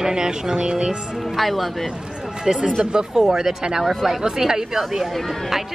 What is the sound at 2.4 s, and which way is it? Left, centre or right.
Speech, right.